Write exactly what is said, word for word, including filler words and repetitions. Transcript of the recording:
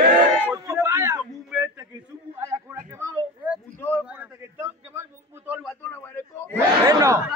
Gutire muntu umite Kisumu aya kura kibao muntu uyu kurete kibao mutori wa tona wereko. Eno.